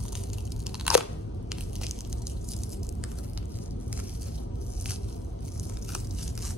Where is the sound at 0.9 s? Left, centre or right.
Centre.